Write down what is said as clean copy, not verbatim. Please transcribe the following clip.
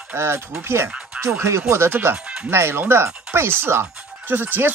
图片，就可以获得这个奶龙的背饰啊，就是解锁。